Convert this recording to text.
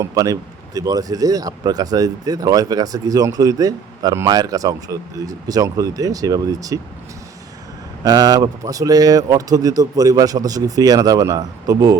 Company বলেছে যে আপনার কাছে দিতে, তার ওয়াইফের কাছে কিছু অংশ দিতে, তার মায়ের কাছে কিছু অংশ দিতে, সেভাবে দিচ্ছি। আসলে অর্থ দিয়ে তো পরিবার সদস্যকে ফিরিয়ে আনা যাবে না, তবুও।